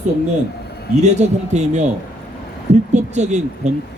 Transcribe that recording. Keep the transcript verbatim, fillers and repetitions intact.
수 없는 이례적 형태이며 불법적인 건,